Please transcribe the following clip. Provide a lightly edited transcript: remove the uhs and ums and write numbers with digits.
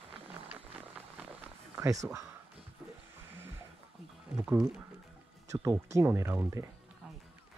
返すわ。僕、ちょっと大きいの狙うんで。はい。